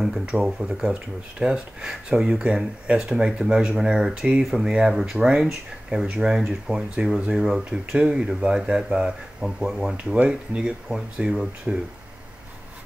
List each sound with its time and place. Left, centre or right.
0.0 s speech: centre
4.4 s speech: centre
4.6 s speech: centre
9.9 s speech: centre